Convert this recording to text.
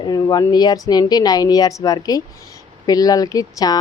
1 years నుండి 9 years వరకు పిల్లలకి.